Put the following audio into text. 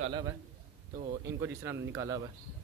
निकाला हुआ है, तो इनको जिस तरह हमने निकाला हुआ है।